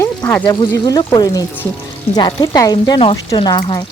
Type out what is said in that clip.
ভাজাভুজিগুলো করে নিচ্ছি, যাতে টাইমটা নষ্ট না হয়।